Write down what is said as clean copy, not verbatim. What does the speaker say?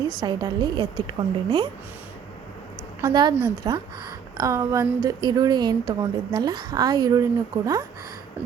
ಸೈಡಲ್ಲಿ ಎತ್ತಿಟ್ಕೊಂಡಿನಿ. ಅದಾದ ನಂತರ ಒಂದು ಈರುಳ್ಳಿ ಏನು ತೊಗೊಂಡಿದ್ನಲ್ಲ, ಆ ಈರುಳ್ಳಿನೂ ಕೂಡ.